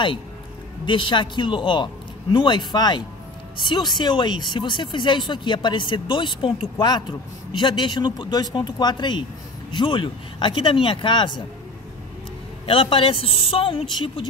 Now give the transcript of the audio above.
Deixar aqui, ó, no Wi-Fi. Se o seu aí, se você fizer isso aqui aparecer 2.4, já deixa no 2.4 aí. Júlio, aqui da minha casa, ela aparece só um tipo de